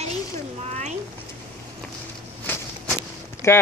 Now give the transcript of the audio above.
Ready for mine?